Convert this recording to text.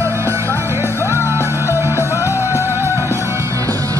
ตั้งเหตุผลเติมจะมา